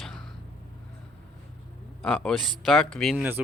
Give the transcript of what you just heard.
А ось так він не.